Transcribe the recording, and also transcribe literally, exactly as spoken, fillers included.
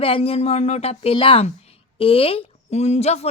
ব্যঞ্জন বর্ণটা পেলাম, এই উঞ্জ।